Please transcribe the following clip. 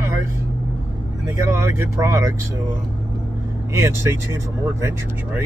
And they got a lot of good products, so and stay tuned for more adventures, right?